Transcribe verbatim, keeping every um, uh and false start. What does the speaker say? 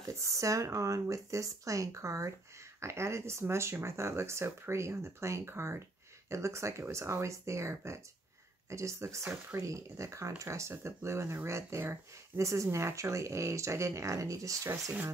It's sewn on with this playing card. I added this mushroom. I thought it looked so pretty on the playing card. It looks like it was always there, but it just looks so pretty, the contrast of the blue and the red there. And this is naturally aged. I didn't add any distressing on.